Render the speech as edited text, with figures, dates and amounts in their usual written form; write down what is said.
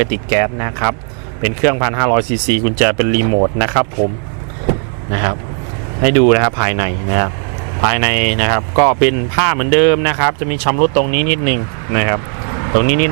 ติดแก๊สนะครับ เป็นเครื่อง 1,500 ซีซีกุญแจเป็นรีโมทนะครับผม นะครับ ให้ดูนะครับภายในนะครับ ภายในนะครับ ก็เป็นผ้าเหมือนเดิมนะครับ จะมีชำรุดตรงนี้นิดนึงนะครับ ตรงนี้นิด